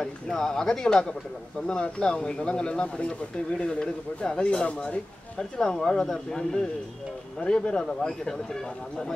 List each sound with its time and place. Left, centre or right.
0.0 s a man's voice: centre
7.3 s a man's voice: left